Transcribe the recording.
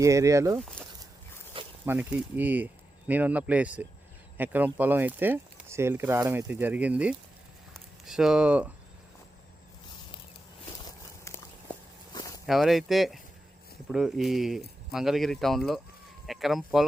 ఈ ఏరియాలో మనకి ఈ నేనున్న ప్లేస్ ఎకరం పొలం అయితే సేల్కి రావడం అయితే జరిగింది. సో ఎవరైతే ఇప్పుడు ఈ మంగళగిరి టౌన్లో ఎకరం పొలం